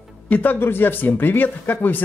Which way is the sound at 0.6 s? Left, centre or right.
Left.